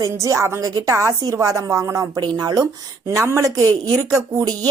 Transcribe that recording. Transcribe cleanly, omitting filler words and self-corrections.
செஞ்சு அவங்க கிட்ட ஆசீர்வாதம் வாங்கணும் அப்படின்னாலும் நம்மளுக்கு இருக்கக்கூடிய